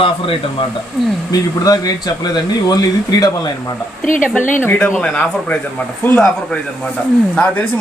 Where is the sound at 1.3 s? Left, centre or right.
Left.